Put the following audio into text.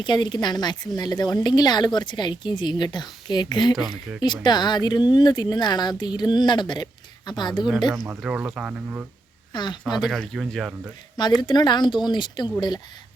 കഴിക്കാതിരിക്കുന്നതാണ് maximum നല്ലത്. ഉണ്ടെങ്കിൽ ആൾ കുറച്ച് കഴിക്കുകയും ചെയ്യും കേട്ടോ കേക്ക്. ഇഷ്ടമാണ് കേക്ക്. ഇഷ്ടം, അതിരുന്ന് തിന്നുന്നതാണ്, അത് ഇരുന്നിടം വരെ. അപ്പം അതുകൊണ്ട് മധുരമുള്ള സാധനങ്ങൾ കഴിക്കുകയും ചെയ്യാറുണ്ട്. മധുരത്തിനോടാണ് തോന്നുന്നു ഇഷ്ടം കൂടുതൽ.